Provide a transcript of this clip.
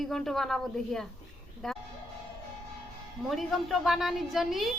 ঘন্ট বানাবো দেখিয়া। মুড়িঘণ্ট বানানোর জন্য।